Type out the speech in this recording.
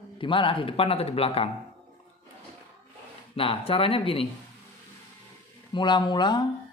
Di mana? Di depan atau di belakang? Nah, caranya begini. Mula-mula